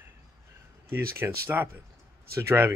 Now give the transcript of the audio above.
You just can't stop it. It's a driving.